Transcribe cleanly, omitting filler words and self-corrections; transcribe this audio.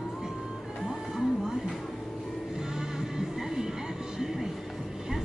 Walk on Water. Sally Ed Sheeran.